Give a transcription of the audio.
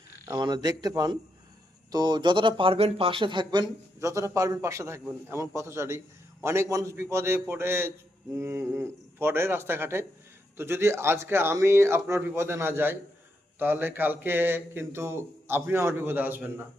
মানে দেখতে পান। তো যতটা পারবেন পাশে থাকবেন, যতটা পারবেন পাশে থাকবেন। এমন পথচারী অনেক মানুষ বিপদে পড়ে রাস্তাঘাটে। তো যদি আজকে আমি আপনার বিপদে না যাই, তাহলে কালকে কিন্তু আপনিও আমার বিপদে আসবেন না।